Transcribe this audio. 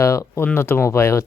অন্যতম উপায় হচ্ছে।